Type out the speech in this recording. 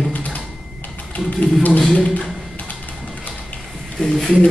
Tutti i tifosi. E infine.